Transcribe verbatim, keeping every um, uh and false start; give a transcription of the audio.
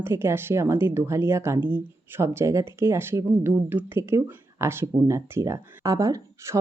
থেকে আসে, আমাদের দোহালিয়া, কান্দি সব জায়গা থেকেই আসে এবং দূর দূর থেকেও আসে পুণ্যার্থীরা। আবার সব।